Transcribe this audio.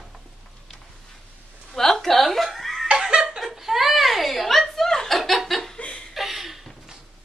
Welcome. Hey! What's up?